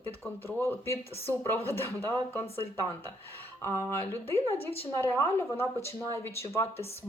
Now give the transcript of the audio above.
Під контроль, під супроводом, да, консультанта. А людина, дівчина, реально вона починає відчувати.